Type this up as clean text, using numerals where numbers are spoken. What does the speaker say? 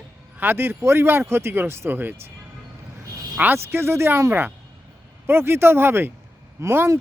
হাদির পরিবার ক্ষতিগ্রস্ত হয়েছে। আজকে যদি আমরা প্রকৃতভাবে মন